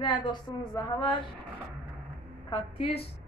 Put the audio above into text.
Bir tane dostumuz daha var. Kaktüs.